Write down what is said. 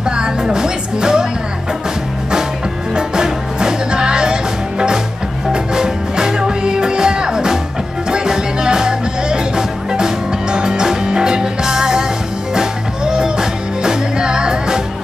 Buy a little whiskey in the night. In the night. In the wee, wee hours. Between the midnight and day. In the night. Oh, baby. In the night.